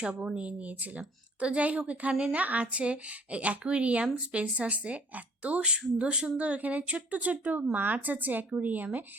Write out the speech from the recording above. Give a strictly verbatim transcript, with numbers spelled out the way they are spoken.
সবও নিয়ে নিয়েছিলাম। তো যাই হোক, এখানে না আছে অ্যাকুয়ারিয়াম স্পেন্সার্সে, এত সুন্দর সুন্দর এখানে ছোট্ট ছোট্ট মাছ আছে অ্যাকুয়ারিয়ামে।